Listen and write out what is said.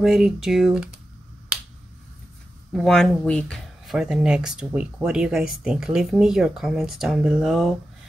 Already do 1 week for the next week. What do you guys think? Leave me your comments down below.